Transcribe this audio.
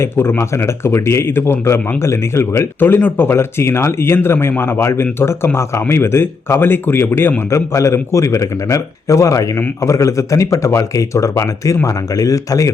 பூர்வமாக நடக்க வேண்டிய இதுபோன்ற மங்கள நிகழ்வுகள் தொழில்நுட்ப வளர்ச்சியினால் இயந்திரமயமான வாழ்வின் தொடக்கமாக அமைவது கவலைக்குரிய விடயம் என்றும் பலரும் கூறி வருகின்றனர். எவ்வாறாயினும் அவர்களது தனிப்பட்ட வாழ்க்கை தொடர்பான தீர்மானங்களில் தலையிட